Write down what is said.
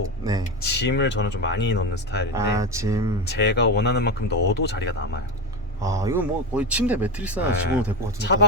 네. 짐을 저는 좀 많이 넣는 스타일인데 아, 짐. 제가 원하는 만큼 넣어도 자리가 남아요. 아, 이거 뭐 거의 침대 매트리스 하나 네. 집어넣어도 될 것 같은데. 차박.